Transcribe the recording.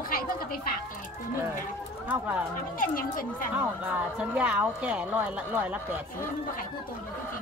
ไข่เพิ่นก็ไปฝากเลยตัวหนึงนะ เฮาก็ มันเป็นหยังเป็นสั่น เฮาก็เฉลี่ยเอาแค่ร้อยละ 80 มันบ่ไข่คู่โตเลยจริง